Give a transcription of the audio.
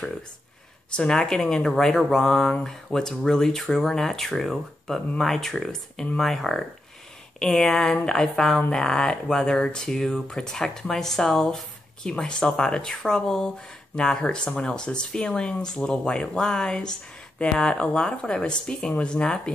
Truth. So not getting into right or wrong, what's really true or not true, but my truth in my heart. And I found that whether to protect myself, keep myself out of trouble, not hurt someone else's feelings, little white lies, that a lot of what I was speaking was not being